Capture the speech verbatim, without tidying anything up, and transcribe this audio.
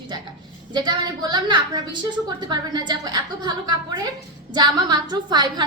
টাকা। যেটা মানে বললাম না, আপনারা বিশ্বাসও করতে পারবেন না যে আপু এত ভালো কাপড়ের জামা মাত্র ফাইভ।